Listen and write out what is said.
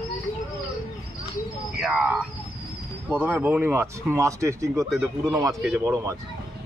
প্রথমে বৌনি মাছ, মাছ টেস্টিং করতে তো পুরোনো মাছ খেয়েছে, বড় মাছ।